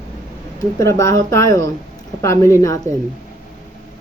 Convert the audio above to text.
Nagtrabaho tayo sa family natin.